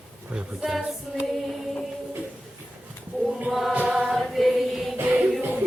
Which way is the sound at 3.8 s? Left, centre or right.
Right.